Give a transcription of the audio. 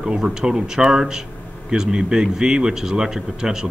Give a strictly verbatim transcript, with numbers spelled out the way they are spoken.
Over total charge gives me big V, which is electric potential.